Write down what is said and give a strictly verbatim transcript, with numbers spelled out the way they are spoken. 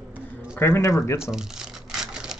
Craven never gets them.